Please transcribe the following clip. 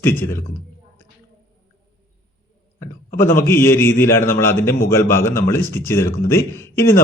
Stitch ചെയ്തെടുക്കുന്നു. കേട്ടോ. അപ്പോൾ നമുക്ക് ഈ രീതിയിലാണ് നമ്മൾ അതിന്റെ മുകൾ ഭാഗം നമ്മൾ സ്റ്റിച്ച് ചെയ്തെടുക്കുന്നത്. ഇനി